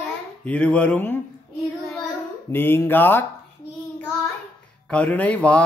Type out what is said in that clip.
இருவரும் நீங்கா கருணை.